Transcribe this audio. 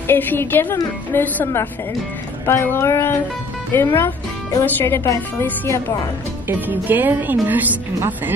If You Give a Moose a Muffin by Laura Umrath, illustrated by Felicia Bond. If you give a moose a muffin.